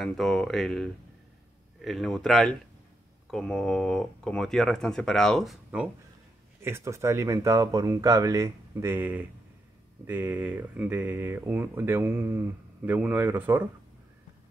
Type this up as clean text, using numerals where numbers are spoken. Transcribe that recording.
Tanto el neutral como tierra están separados, ¿no? Esto está alimentado por un cable de uno de grosor.